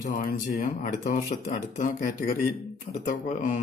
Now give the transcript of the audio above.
Join ചെയ്യാം. അടുത്ത വർഷത്തെ അടുത്ത കാറ്റഗറി, അടുത്ത.